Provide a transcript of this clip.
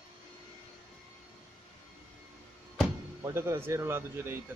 Porta traseira lado direita.